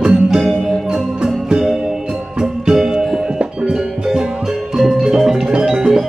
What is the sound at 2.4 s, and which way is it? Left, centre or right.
Music, centre.